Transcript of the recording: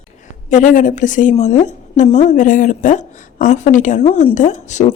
விறகடுப்பில் செய்யும் போது நம்ம விறகடுப்பை ஆஃப் பண்ணிட்டாலும் அந்த சூடு.